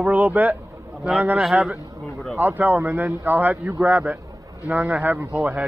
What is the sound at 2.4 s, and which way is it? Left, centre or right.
A man's voice, right.